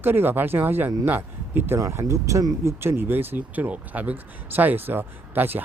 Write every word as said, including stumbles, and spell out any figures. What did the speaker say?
거리가 발생하지 않는 날 이때는 한 육천, 육천이백에서 육천사백 사이에서 다시.